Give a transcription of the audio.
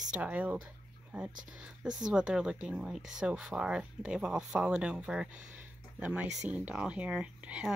Styled, but this is what they're looking like so far. They've all fallen over. The Mycene doll here.